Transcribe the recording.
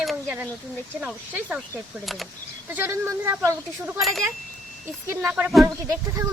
এবং যারা নতুন দেখছেন অবশ্যই সাবস্ক্রাইব করে দেবেন। তো চলুন বন্ধুরা, পর্বটি শুরু করা যাক। স্কিপ না করে পর্বটি দেখতে থাকুন।